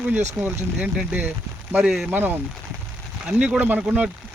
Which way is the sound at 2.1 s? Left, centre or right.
Right.